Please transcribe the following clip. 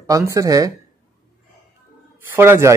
Answer है fragile.